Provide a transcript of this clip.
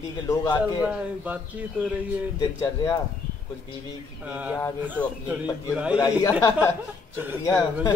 के लोग आके बातचीत हो रही है, दिनचर्या, कुछ बीवी आ गई तो अपनी पति बुराइयां चुगलियां।